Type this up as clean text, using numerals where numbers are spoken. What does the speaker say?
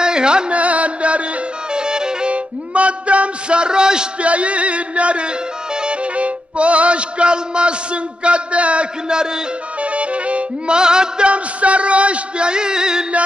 Meyhaneleri, madem sarhoş değiller, boş kalmasın kadehleri. Madem sarhoş değiller.